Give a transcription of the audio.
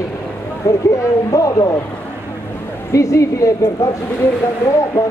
Perché è un modo visibile per farci vedere da Andrea.